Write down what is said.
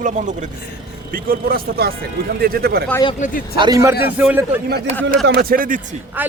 বন্ধ করে দিচ্ছি, বিকল্প রাস্তা তো আছে, ওইখান দিয়ে যেতে পারেন। ভাই আপনি দিচ্ছেন। আর ইমার্জেন্সি হলে তো আমরা ছেড়ে দিচ্ছি।